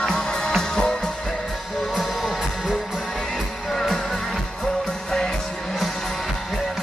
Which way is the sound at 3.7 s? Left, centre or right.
Centre.